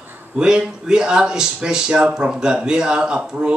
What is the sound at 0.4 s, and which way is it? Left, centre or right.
Speech, centre.